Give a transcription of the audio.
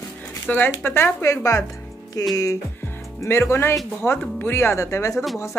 So guys, पता है आपको एक बात कि मेरे को ना एक बहुत बुरी आदत है। वैसे तो बहुत